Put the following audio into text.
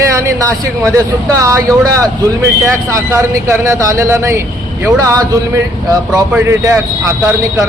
आणि नाशिकमध्ये सुद्धा हा एवढा जुलमी टॅक्स आकारणी करण्यात आलेला नाही, एवढा हा जुलमी प्रॉपर्टी टॅक्स आकारणी.